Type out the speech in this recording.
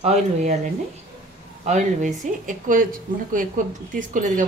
Oil వేయాలండి. Oil వేసి ఎక్కువ మనకు ఎక్కువ తీసుకోలేదు.